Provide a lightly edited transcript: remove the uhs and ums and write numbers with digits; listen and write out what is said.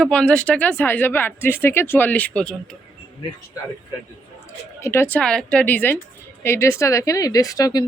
50 টাকা, সাইজ হবে 38 থেকে 44 পর্যন্ত। নেক্সট আরেকটা ডিজাইন। এটা হচ্ছে আর একটা ডিজাইন। এই ড্রেসটা দেখেন, এই ড্রেসটাও কিন্তু।